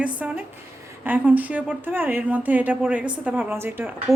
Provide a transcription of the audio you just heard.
গেছে অনেক, এখন শুয়ে পড়তে হবে। আর এর মধ্যে এটা পড়ে গেছে, তা ভাবলাম যে একটা।